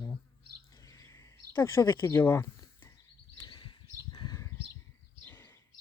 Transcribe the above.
Так що такі діла.